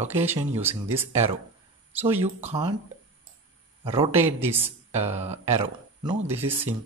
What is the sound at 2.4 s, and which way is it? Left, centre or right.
Speech, centre.